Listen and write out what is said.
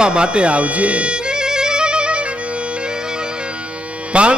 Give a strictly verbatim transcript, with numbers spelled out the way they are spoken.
માટે આવજે. પણ.